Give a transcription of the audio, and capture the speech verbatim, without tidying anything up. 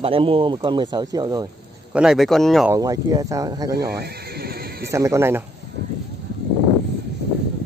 Bạn em mua một con mười sáu triệu rồi. Con này với con nhỏ ở ngoài kia sao? Hai con nhỏ ấy. Đi xem mấy con này nào.